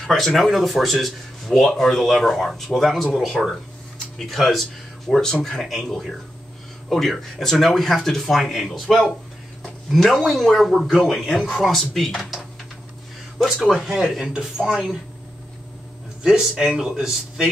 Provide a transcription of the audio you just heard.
All right, so now we know the forces. What are the lever arms? Well, that one's a little harder because we're at some kind of angle here. Oh dear. And so now we have to define angles. Well, knowing where we're going, M cross B, let's go ahead and define this angle as theta.